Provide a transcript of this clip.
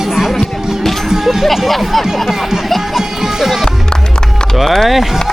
สวย